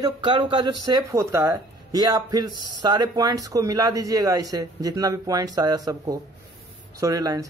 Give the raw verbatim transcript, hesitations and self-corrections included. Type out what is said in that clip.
जो कर्व का जो शेप होता है ये आप फिर सारे पॉइंट्स को मिला दीजिएगा, इसे जितना भी पॉइंट्स आया सबको सॉलिड लाइन से।